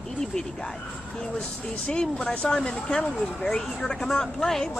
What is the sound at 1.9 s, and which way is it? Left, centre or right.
A woman's voice, centre.